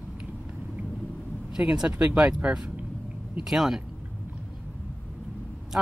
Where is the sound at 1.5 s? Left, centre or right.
Centre.